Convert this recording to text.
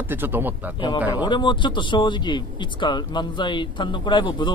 ってちょっと思った、今回は。俺もちょっと正直、いつか漫才単独ライブを武道